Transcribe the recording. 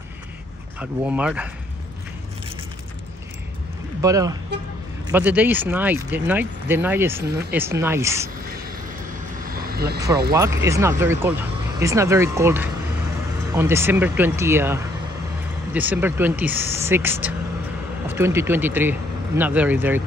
at Walmart. But the day is night. The night is nice. Like for a walk, it's not very cold. It's not very cold on December 26th of 2023. Not very, very